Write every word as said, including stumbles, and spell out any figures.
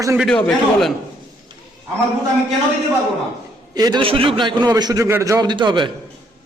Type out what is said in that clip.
Percent video হবে, কি বলেন? আমার ভোট আমি কেন দিতে পারবো না? এটাতে সুযোগ নাই, কোনোভাবে সুযোগ নাই, এটা জবাব দিতে হবে।